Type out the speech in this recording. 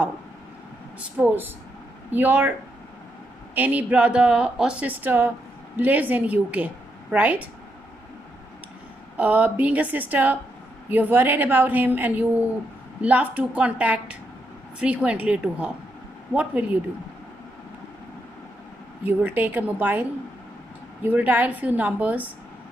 Suppose your any brother or sister lives in UK, right? Being a sister, you're worried about him and you love to contact frequently to her. What will you do? You will take a mobile, you will dial few numbers.